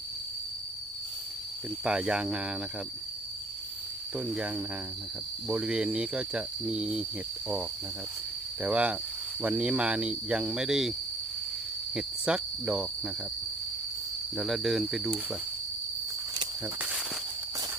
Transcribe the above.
เป็นป่ายางนานะครับ ต้นยางนานะครับ บริเวณนี้ก็จะมีเห็ดออกนะครับ แต่ว่าวันนี้มานี่ยังไม่ได้ เห็ดสักดอกนะครับ เดี๋ยวเราเดินไปดูก่อน ครับ